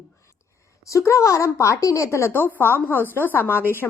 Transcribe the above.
శుక్రవారం పార్టీ నేతలతో ఫామ్ హౌస్లో సమావేశం.